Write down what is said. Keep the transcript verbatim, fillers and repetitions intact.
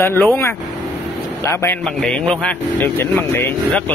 Lên luống á, lá ben bằng điện luôn ha, điều chỉnh bằng điện rất là.